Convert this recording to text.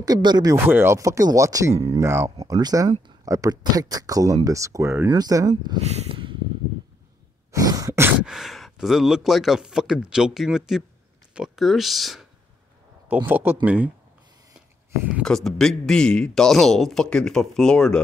Fucking better beware. I'm fucking watching now. Understand? I protect Columbus Square. You understand? Does it look like I'm fucking joking with you fuckers? Don't fuck with me. Because the big D, Donald, fucking for Florida.